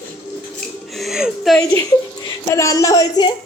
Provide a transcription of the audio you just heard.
তো এই যে রান্না হয়েছে।